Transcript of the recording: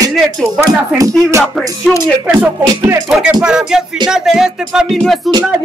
Esqueleto, van a sentir la presión y el peso completo. Porque para mí al final de este, para mí no es un nadie.